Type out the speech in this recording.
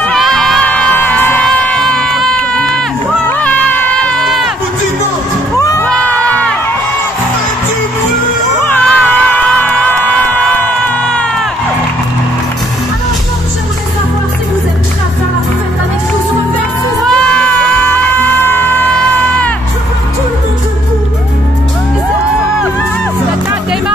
J'aimerais savoir si vous êtes prêts à faire la fête avec nous sur le Versus. Je vois tout le monde debout. Et c'est